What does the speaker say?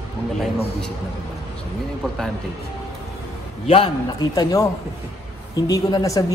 Huwag na tayo mambwisit ng iba. So, yun ang importante. Yan, nakita nyo. Hindi ko na nasabi.